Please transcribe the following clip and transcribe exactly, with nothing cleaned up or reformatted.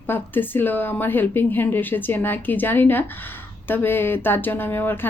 ভাবতেছিল আমার helping hand এসেছে না কি জানি না, তবে তার জন্য আমি আবার।